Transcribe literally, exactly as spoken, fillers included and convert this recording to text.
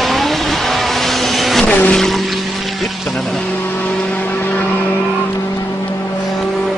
It's banana.